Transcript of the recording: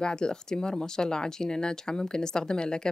بعد الاختمار ما شاء الله عجينة ناجحة، ممكن نستخدمها.